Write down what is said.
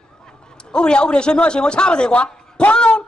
ဥပဒေဥပဒေ ရွှေမျိုးရှင်ကို ချပါစေကွာ။ ဖုန်းလုံး။